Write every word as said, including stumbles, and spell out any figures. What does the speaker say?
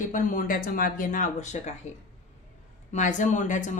पण मोंढ्याचं माप घेणं आवश्यक आहे. माझं मोंढ्याचं.